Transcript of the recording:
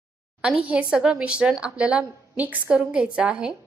आणि हे सगळं मिश्रण आपल्याला मिक्स करून घ्यायचं आहे.